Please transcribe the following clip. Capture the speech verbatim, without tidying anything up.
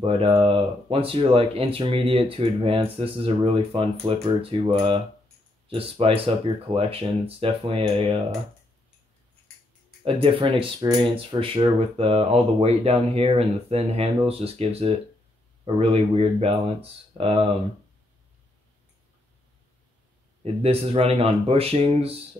But uh, once you're like intermediate to advanced, this is a really fun flipper to uh, just spice up your collection. It's definitely a, uh, a different experience for sure with uh, all the weight down here and the thin handles just gives it a really weird balance. Um, it, this is running on bushings.